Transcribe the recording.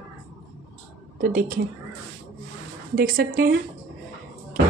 तो देखें, देख सकते हैं।